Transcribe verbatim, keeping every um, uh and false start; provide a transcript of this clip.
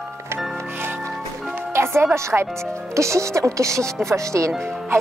Er selber schreibt, Geschichte und Geschichten verstehen heißt